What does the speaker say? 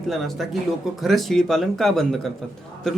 नसता की लोक खरंच शेळीपालन का बंद करतात. तर.